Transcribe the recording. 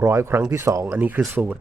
100 ครั้งที่ 2 อันนี้คือสูตร